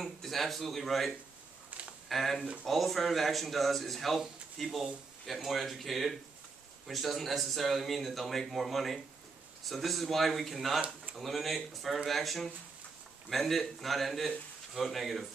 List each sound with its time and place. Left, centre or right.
0.0 s speech: centre
1.7 s a sound: right
2.0 s speech: centre